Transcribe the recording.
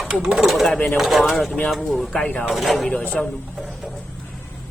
ကိုဘူးကိုမကိုက်ပဲနဲ့ဟိုကောင်ကတော့သူများဘူးကိုကိုက်တာကိုလိုက်ပြီးတော့ရှောက်။